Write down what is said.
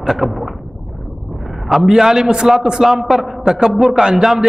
तकब्बुर। अंबिया अलैहिस्सलाम पर तकब्बुर का अंजाम।